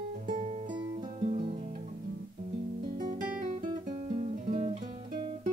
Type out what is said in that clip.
(no speech)